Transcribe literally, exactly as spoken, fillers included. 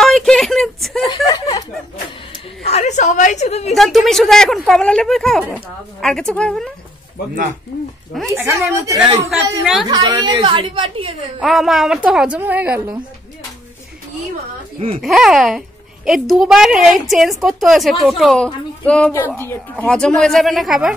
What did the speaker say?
ওই খেয়ে নিচ্ছে। আরে সবাই শুধু তুমি শুধু এখন কমলা লেবুই খাওয়াবো, আর কিছু খাওয়াবো না? না। বাড়ি পাঠিয়ে দেবে। ও মা, আমার তো হজম হয়ে গেল। হ্যাঁ, এই দুবার এই চেঞ্জ করতে হয়েছে টোটো, তো হজম হয়ে যাবে না খাবার।